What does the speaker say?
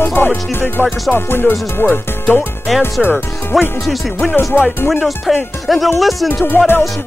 How much do you think Microsoft Windows is worth? Don't answer. Wait until you see Windows Write and Windows Paint, and to listen to what else you've